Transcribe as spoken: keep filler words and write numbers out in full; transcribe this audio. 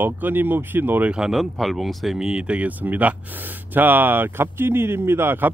끊임없이 노력하는 팔봉쌤이 되겠습니다. 자, 갑진일입니다. 갑